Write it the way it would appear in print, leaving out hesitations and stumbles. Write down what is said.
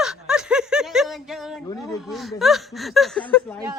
อย่าเอิ้นอย่าเอิ้น Joni, wir gehen, du bist doch ganz leicht.